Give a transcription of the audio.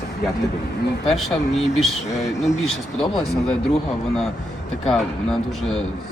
Як тобі? Ну, перша мені ну, більше сподобалася, але друга вона така, вона дуже.